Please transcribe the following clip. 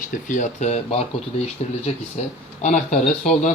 İşte fiyatı, barkodu değiştirilecek ise anahtarı soldan